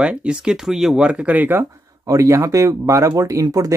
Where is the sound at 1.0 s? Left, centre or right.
Centre.